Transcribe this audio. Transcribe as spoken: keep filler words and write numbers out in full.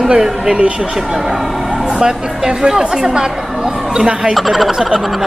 Relationship naman. But if ever kasi Ako sa batok mo. Hina-high blood ako sa tanong na.